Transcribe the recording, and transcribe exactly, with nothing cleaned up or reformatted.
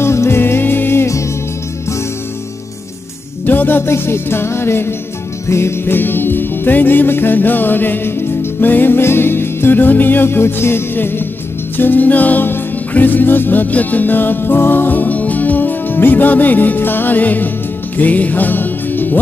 နေဒေါသသိရှိထားတဲ့ဖေဖေတဲကြီးမခံတော့တဲ့မေမေသူတို့နှစ်ယောက်ကိုချစ်တယ်ကျွန်တော် Christmas မှာပြဿနာပေါ်မိဘမိတွေထားတဲ့ခေဟာ။